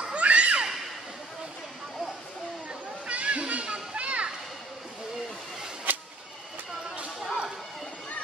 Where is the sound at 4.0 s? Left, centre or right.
Right.